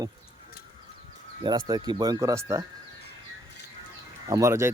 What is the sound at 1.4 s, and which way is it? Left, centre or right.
A man's voice, centre.